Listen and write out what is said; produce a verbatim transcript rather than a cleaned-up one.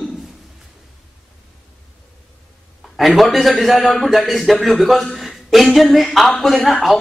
And what is the desired output? That is W, because engine में आपको देखना how.